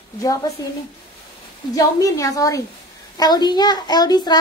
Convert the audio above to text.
Hijau apa sih ini? Hijau mint ya, sorry. LD-nya LD.